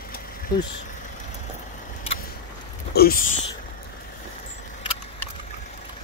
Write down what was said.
으이씨. 으이씨.